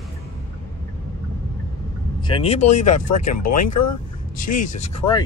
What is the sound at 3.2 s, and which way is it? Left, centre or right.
Speech, left.